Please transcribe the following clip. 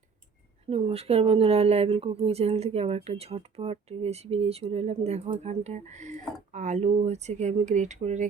নমস্কার বন্ধুরা, live cooking channel থেকে আবার একটা ঝটপট রেসিপি নিয়ে চলে এলাম। দেখো এখানটা আলু হচ্ছে কি আমি গ্রেট করে।